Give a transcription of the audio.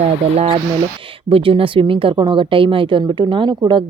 ಅದೆಲ್ಲ ಆದಮೇಲೆ ಬುಜ್ಜುನ ಸ್ವಿಮ್ಮಿಂಗ್ ಕರ್ಕೊಂಡು ಹೋಗೋ ಟೈಮ್ ಆಯಿತು ಅಂದ್ಬಿಟ್ಟು ನಾನು ಕೂಡ.